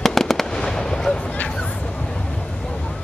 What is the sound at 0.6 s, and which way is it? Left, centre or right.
Fireworks, centre.